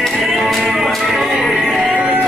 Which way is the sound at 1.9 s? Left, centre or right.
Right.